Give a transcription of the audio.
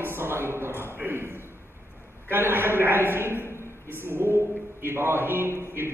السراء والضراء. كان أحد العارفين اسمه إبراهيم.